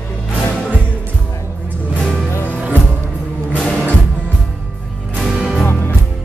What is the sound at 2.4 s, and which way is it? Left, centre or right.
Music, right.